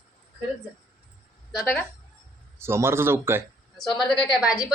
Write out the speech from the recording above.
खरंच जा. जाता का? सोमवारचं जाऊ काय? सोमवारचं काय काय भाजी.